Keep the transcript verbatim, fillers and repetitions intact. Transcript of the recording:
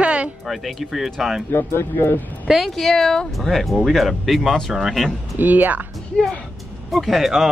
Okay. All right, thank you for your time. Yep, thank you guys. Thank you. All right, well, we got a big monster on our hand. Yeah. Yeah. Okay, um.